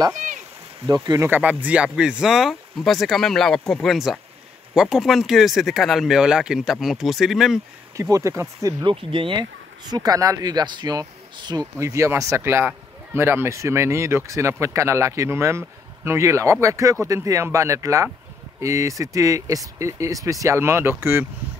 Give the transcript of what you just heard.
La. Donk nou kapab di aprezan, m panse kanmenm la w ap konprann sa. W ap konprann ke se te kanal mè la ke nou t ap montre w. Se li menm ki pote kantite dlo ki genyen sou kanal irigasyon sou rivyè Masak la, medam, mesye, men ni. Donk se nan pwent kanal la ke nou menm nou ye la. W ap wè ke kote n te anba nèt la, e se te espesyalman, donk.